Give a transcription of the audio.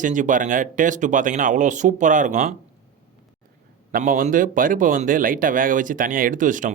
செஞ்சு பாருங்கள். டேஸ்ட்டு பார்த்தீங்கன்னா அவ்வளோ சூப்பராக இருக்கும். நம்ம வந்து பருப்பை வந்து லைட்டாக வேக வச்சு தனியாக எடுத்து வச்சிட்டோம்.